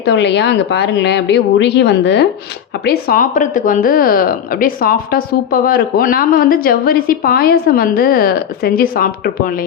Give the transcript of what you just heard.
இல்லையா, அங்கே பாருங்களேன், அப்படியே உருகி வந்து அப்படியே சாப்பிட்றதுக்கு வந்து அப்படியே சாஃப்டாக சூப்பராக இருக்கும். நாம் வந்து ஜவ்வரிசி பாயாசம் வந்து செஞ்சு சாப்பிட்ருப்போம் இல்லையா.